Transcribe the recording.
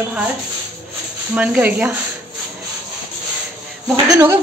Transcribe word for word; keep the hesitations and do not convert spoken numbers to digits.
बाहर मन कर गया, बहुत दिन हो गए।